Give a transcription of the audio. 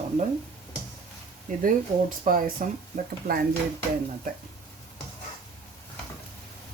അതുകൊണ്ട് ഇത് ഓട്സ് പായസം, ഇതൊക്കെ പ്ലാൻ ചെയ്തിരിക്കുക ഇന്നത്തെ.